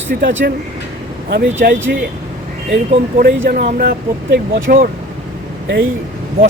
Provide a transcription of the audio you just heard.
উপস্থিত আছেন। আমি চাইছি এরকম করেই যেন আমরা প্রত্যেক বছর এই।